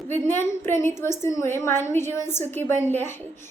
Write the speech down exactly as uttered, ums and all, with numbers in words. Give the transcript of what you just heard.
विज्ञान प्रणित वस्तूंमुळे मानवी जीवन सुखी बनले आहे.